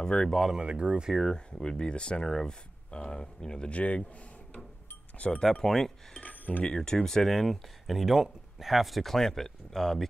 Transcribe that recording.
Very bottom of the groove here would be the center of the jig. So at that point, you get your Tubeset in, and you don't have to clamp it.